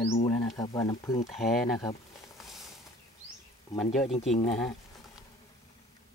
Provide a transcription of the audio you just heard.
รู้แล้วนะครับว่าน้ำผึ้งแท้นะครับ มันเยอะจริงๆนะฮะ